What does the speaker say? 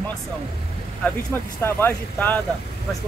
A vítima, que estava agitada,